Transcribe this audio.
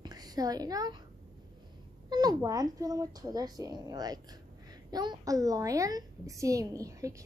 So, you know, I don't know why I'm feeling my toes are seeing me. Like, you know, a lion seeing me. Like,